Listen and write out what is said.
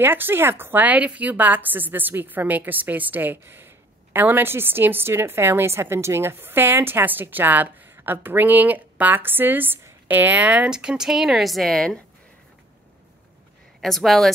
We actually have quite a few boxes this week for Makerspace Day. Elementary STEAM student families have been doing a fantastic job of bringing boxes and containers in, as well as